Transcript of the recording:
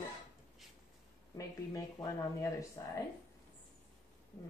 Maybe make one on the other side.